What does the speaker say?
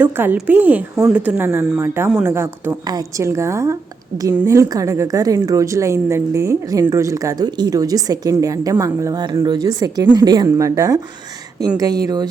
కలిపి వండుతున్నాను అనమాట మునగాకుతో. యాక్చువల్గా గిన్నెలు కడగక 2 రోజులు అయిందండి. 2 రోజులు కాదు, ఈరోజు సెకండ్ డే, అంటే మంగళవారం రోజు సెకండ్ డే అనమాట. ఇంకా ఈరోజు.